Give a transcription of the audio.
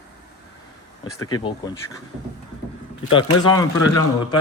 Ось такий балкончик. І так, ми з вами переглянули.